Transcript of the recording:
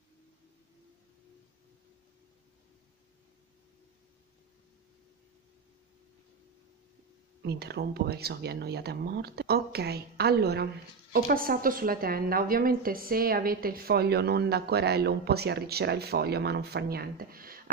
Mi interrompo perché sennò vi annoiate a morte. Ok, allora ho passato sulla tenda. Ovviamente se avete il foglio non da acquerello un po' si arriccerà il foglio, ma non fa niente.